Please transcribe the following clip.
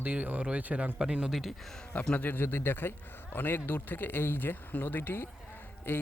রয়েছে রাংপানি নদীটি। আপনাদের যদি দেখাই অনেক দূর থেকে, এই যে নদীটি, এই।